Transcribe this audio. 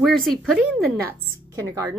Where's he putting the nuts, kindergarten?